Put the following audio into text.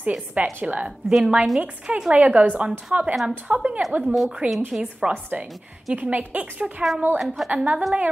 Spatula. Then my next cake layer goes on top and I'm topping it with more cream cheese frosting. You can make extra caramel and put another layer.